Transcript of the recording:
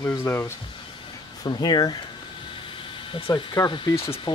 Lose those. From here, looks like the carpet piece just pulled.